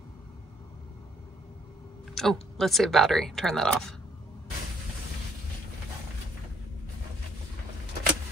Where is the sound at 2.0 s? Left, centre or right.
Centre.